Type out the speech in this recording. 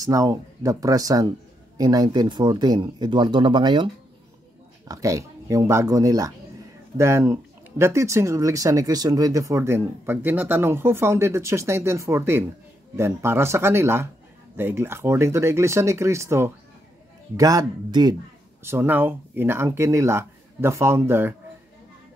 Now the present in 1914? Eduardo na ba ngayon? Okay, yung bago nila. Then, the teachings of Iglesia ni Cristo in 2014, pag tinatanong, who founded the church 1914? Then, para sa kanila, according to the Iglesia ni Cristo, God did. So now, inaangkin nila the founder.